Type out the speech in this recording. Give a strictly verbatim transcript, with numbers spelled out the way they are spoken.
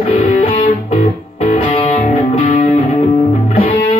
(no speech)